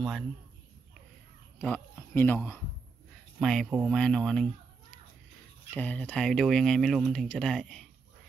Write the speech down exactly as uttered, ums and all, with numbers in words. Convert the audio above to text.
หวาน ก็มีหน่อ ใหม่โผล่มาหน่อหนึ่ง แต่จะถ่ายวิดีโอยังไงไม่รู้มันถึงจะได้